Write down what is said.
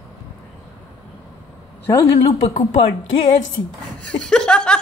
Jangan lupa kupon KFC.